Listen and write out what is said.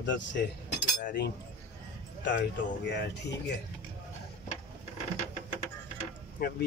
मदद से bearing tight हो गया है, ठीक है। अभी।